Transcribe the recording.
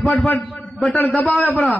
फट फट बटन दबावे परा।